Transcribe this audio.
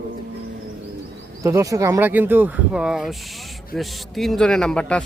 তো দর্শক, আমরা কিন্তু বেশ তিনজনের নাম্বারটা।